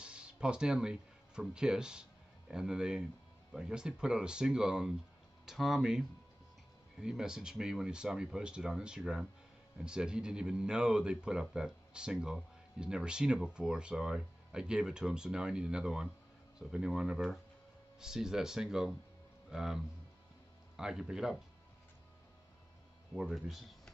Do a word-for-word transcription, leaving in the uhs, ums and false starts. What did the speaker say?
Paul Stanley from Kiss, and then they, I guess they put out a single, and Tommy, he messaged me when he saw me post it on Instagram and said he didn't even know they put up that single. He's never seen it before, so I, I gave it to him, so now I need another one. So if anyone ever sees that single, um, I can pick it up. War Babies.